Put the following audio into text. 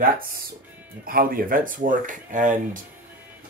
That's how the events work, and